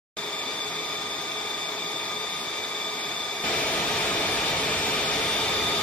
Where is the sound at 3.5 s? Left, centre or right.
Left.